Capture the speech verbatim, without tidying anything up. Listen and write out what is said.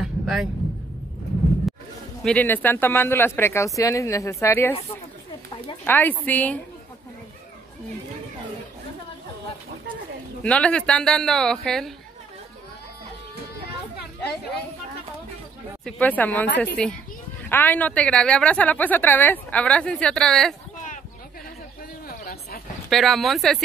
Bye. Miren, están tomando las precauciones necesarias. Ay, sí. No les están dando gel. Sí, pues a Monse sí. Ay, no te grabé. Abrázala pues otra vez. Abrácense otra vez. Pero a Monse sí.